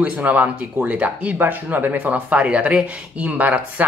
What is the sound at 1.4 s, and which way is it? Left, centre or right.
Speech, right.